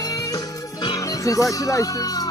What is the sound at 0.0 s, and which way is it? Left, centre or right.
Music, left.